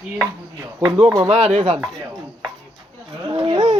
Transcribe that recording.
กินผู้เดียว คนลวกมาม่าเด้สัน เออ